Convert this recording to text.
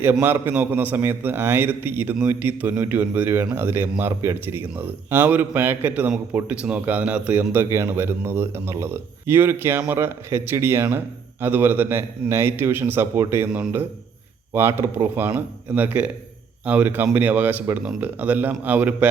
MRP നോക്കുന്ന സമയത്ത് 1299 രൂപയാണ് അതിൽ MRP അടിച്ചിരിക്കുന്നത്. ആ ഒരു പാക്കറ്റ് നമുക്ക് പൊട്ടിച്ച് നോക്കാം, അതിനകത്ത് എന്തൊക്കെയാണ് വരുന്നത് എന്നുള്ളത്. ഈ ഒരു ക്യാമറ HD ആണ്. അതുപോലെ തന്നെ night vision support ചെയ്യുന്നുണ്ട്, വാട്ടർ പ്രൂഫാണ് എന്നൊക്കെ ആ ഒരു കമ്പനി അവകാശപ്പെടുന്നുണ്ട്. അതെല്ലാം ആ ഒരു.